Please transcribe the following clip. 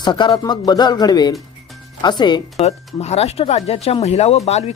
सकारात्मक बदल घडवेल, असे मत महाराष्ट्र राज्याच्या महिला व बाल.